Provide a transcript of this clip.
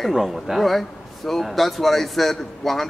Nothing wrong with that. Right. So that's what I said. 100.